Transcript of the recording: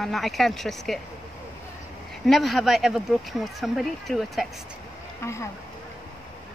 No, I can't risk it. Never have I ever broken with somebody through a text. I have.